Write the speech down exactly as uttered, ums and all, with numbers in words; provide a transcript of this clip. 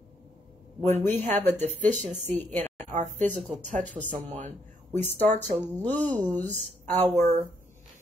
When we have a deficiency in our physical touch with someone, we start to lose our